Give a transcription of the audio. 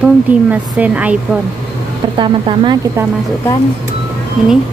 Di mesin iPhone. Pertama-tama kita masukkan ini.